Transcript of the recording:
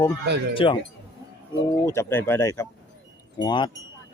ผม ได้เลย เชื่อง โอ้จับได้ไปได้ครับ หัว